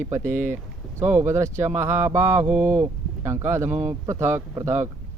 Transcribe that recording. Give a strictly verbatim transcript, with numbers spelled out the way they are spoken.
पते सौभद्रश्च महाबाहो शङ्काधमो पृथक् पृथक्.